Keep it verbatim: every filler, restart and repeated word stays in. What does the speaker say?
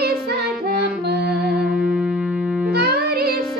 सा ध प गा रे।